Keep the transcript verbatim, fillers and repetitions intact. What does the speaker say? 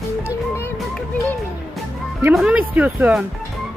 Seninkine bakabilir miyim? Limonlu mu istiyorsun?